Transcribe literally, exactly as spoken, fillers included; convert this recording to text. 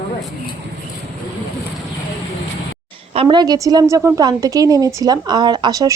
আমরা গেছিলাম যখন প্রান্তিকেই নেমেছিলাম, আর আসার।